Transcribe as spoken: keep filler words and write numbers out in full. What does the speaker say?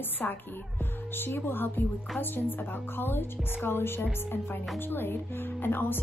Saki. She will help you with questions about college, scholarships, and financial aid, and also